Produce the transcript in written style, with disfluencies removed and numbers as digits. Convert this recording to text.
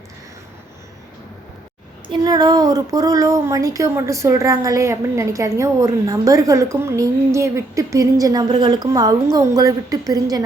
என்னடா ஒரு பொருளோ மணிக்கோ மட்டும் சொல்கிறாங்களே அப்படின்னு நினைக்காதீங்க. ஒரு நபர்களுக்கும், நீங்கள் விட்டு பிரிஞ்ச நபர்களுக்கும், அவங்க உங்களை விட்டு பிரிஞ்ச.